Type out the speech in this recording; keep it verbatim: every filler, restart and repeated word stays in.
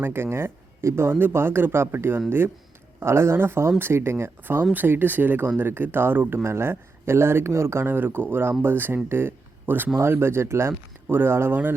வணக்கங்க. இப்போ வந்து பார்க்குற ப்ராப்பர்ட்டி வந்து அழகான ஃபார்ம் சைட்டுங்க. ஃபார்ம் சைட்டு சேலுக்கு வந்திருக்கு. தார் ரோட்டு மேலே. எல்லாருக்குமே ஒரு கனவு இருக்கும், ஒரு ஐம்பது சென்ட்டு ஒரு ஸ்மால் பட்ஜெட்டில் ஒரு அளவான.